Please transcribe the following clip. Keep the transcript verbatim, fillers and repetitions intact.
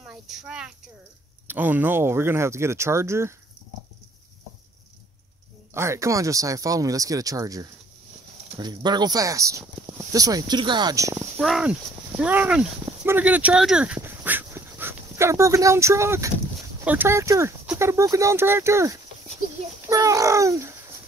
My tractor. Oh no, we're gonna have to get a charger. All right, come on, Josiah, follow me. Let's get a charger. Ready? Better go fast. This way, to the garage. Run! Run! Better get a charger. Got a broken down truck. Or tractor. We got a broken down tractor. Run!